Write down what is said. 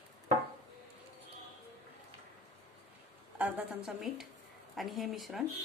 अर्धा चमचा मीठ आणि हे मिश्रण.